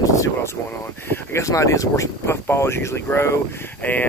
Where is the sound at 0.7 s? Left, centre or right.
Left.